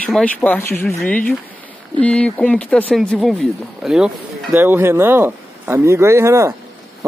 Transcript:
Mais partes do vídeo e como que tá sendo desenvolvido, valeu? Daí o Renan, ó, amigo aí, Renan.